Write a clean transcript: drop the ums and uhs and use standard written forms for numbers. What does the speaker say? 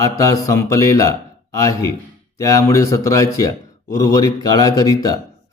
आता संपलेला आहे. त्यामुळे सत्राच्या उर्वरित काळाकरिता.